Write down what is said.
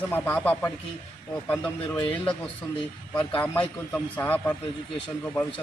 మా పాప అప్పటికి 19-20 ఏళ్ళకు వస్తుంది. వారికి ఆ అమ్మాయికి కొంత సహాయపడుతుంది ఎడ్యుకేషన్కు భవిష్యత్.